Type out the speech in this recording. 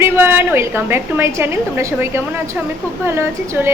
Everyone, welcome back to my channel. তোমরা সবাই কেমন আছো? আমি খুব ভালো আছি। চলে